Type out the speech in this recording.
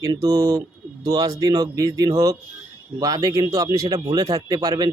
কিন্তু 10 দিন হোক 20 দিন হোক বাদে কিন্তু আপনি সেটা ভুলে থাকতে পারবেন।